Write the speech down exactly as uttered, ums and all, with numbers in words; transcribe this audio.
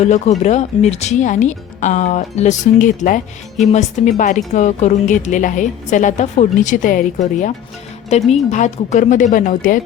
ओलं खोबरं, मिरची आणि लसूण घेतला आहे. ही मस्त मी बारीक करून घेतलेलं आहे. चला, आता फोडणीची तयारी करूया. तर मी भात कुकरमध्ये बनवते आहे.